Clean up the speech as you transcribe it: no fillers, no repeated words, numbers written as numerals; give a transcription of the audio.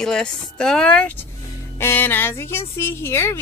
Let's start. And as you can see here,